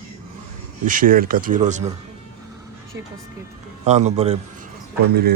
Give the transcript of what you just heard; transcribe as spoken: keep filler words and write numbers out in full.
І ще Елька твій розмір. Ще й по скидку. А ну бери, поміряй.